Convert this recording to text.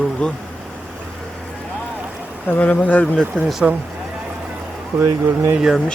Oldu. Hemen hemen her milletten insan burayı görmeye gelmiş.